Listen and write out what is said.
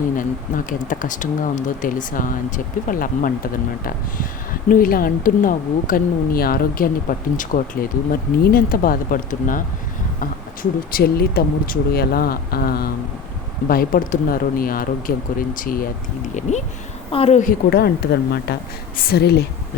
నాకు ఎంత కష్టంగా ఉందో తెలుసా అని చెప్పి వాళ్ళ అమ్మ అంటదనమాట. నువ్వు ఇలా అంటున్నావు కానీ నువ్వు నీ ఆరోగ్యాన్ని పట్టించుకోవట్లేదు, మరి నేనెంత బాధపడుతున్నా చూడు, చెల్లి తమ్ముడు చూడు ఎలా భయపడుతున్నారో నీ ఆరోగ్యం గురించి అది ఇది అని ఆరోహి కూడా అంటదనమాట. సరేలే.